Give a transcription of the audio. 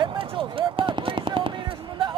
Hey Mitchell, they're about 30 meters from that.